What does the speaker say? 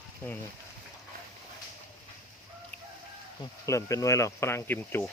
เริ่มเป็นหน่วยแล้วฝรั่งกิมจู